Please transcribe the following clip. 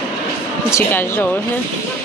Chỉ cả rồi ha.